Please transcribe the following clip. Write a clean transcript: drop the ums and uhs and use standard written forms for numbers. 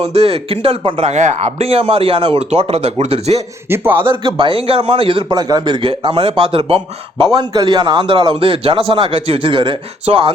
வந்து கிண்டல் பண்ணுறாங்க அப்படிங்கிற மாதிரியான ஒரு தோற்றத்தை கொடுத்துருச்சு. இப்போ அதற்கு பயங்கரமான எதிர்ப்பெல்லாம் கிளம்பியிருக்கு. நம்மளே பார்த்துருப்போம், பவன் கல்யாண் ஆந்திராவில் வந்து ஜனசேனா கட்சி வச்சிருக்காரு. ஸோ